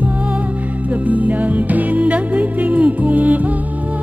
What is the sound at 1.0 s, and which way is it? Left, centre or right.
Music, right.